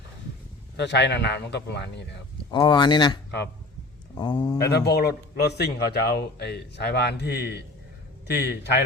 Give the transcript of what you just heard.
ถ้าใช้นานๆมันก็ประมาณนี้เลยครับ อ๋อประมาณนี้นะ ครับ อ๋อ แต่ถ้าพวกรถซิ่งเขาจะเอาไอ้สายพานที่ใช้